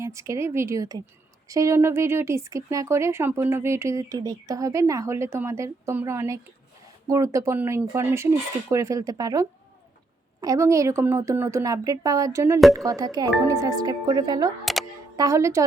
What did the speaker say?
আজকের এই ভিডিওতে। সেই জন্য ভিডিওটি স্কিপ না করে সম্পূর্ণ ভিডিওটি দেখতে হবে, না হলে তোমরা অনেক গুরুত্বপূর্ণ ইনফরমেশন স্কিপ করে ফেলতে পারো। এবং এরকম নতুন নতুন আপডেট পাওয়ার জন্য লিট কথাকে এখনই সাবস্ক্রাইব করে ফেলো। তাহলে।